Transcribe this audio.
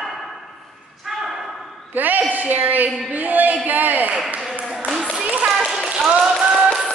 Good, Sherry. Really good. You see how she almost